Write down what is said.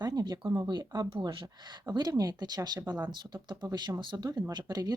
В якому ви або ж вирівняєте чаші балансу, тобто по вищому суду він може перевірити.